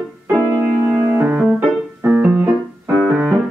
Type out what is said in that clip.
(no speech)